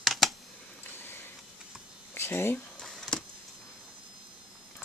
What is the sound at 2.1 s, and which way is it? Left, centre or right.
Speech, left.